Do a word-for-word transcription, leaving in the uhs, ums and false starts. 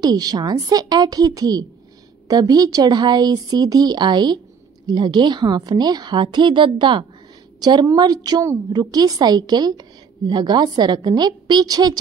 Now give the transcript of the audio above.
शान से ऐठी थी। तभी चढ़ाई सीधी आई, लगे हांफने हाथी दद्दा। चरमर चूं रुकी साइकिल, लगा सरकने पीछे।